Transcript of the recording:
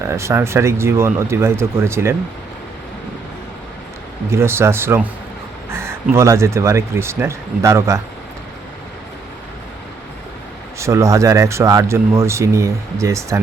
সাংসারিক জীবন অতিবাহিত করেছিলেন। গৃহস্থ আশ্রম বলা যেতে পারে কৃষ্ণের দ্বারকা। 16,108 জন মহর্ষি নিয়ে যে স্থানে।